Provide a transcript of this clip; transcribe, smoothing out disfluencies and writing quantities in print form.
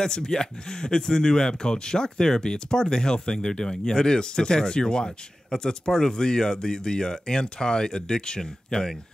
Yeah. It's the new app called Shock Therapy. It's part of the health thing they're doing. Yeah, it is. It's attached to your watch. Right. That's part of the anti-addiction thing.